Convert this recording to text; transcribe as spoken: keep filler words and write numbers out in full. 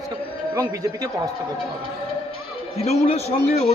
এবং বিজেপিকে পরাস্ত করতে হবে। তৃণমূলের সঙ্গে।